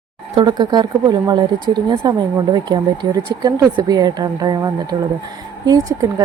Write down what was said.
തുടക്കക്കാർക്ക് പോലും വളരെ ചുരുങ്ങിയ സമയം കൊണ്ട് വെക്കാൻ പറ്റിയ ഒരു ചിക്കൻ റെസിപ്പി ആയിട്ടാണ് ഞാൻ വന്നിട്ടുള്ളത്. ഈ ചിക്കൻ.